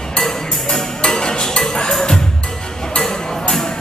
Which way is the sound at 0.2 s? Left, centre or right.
Centre.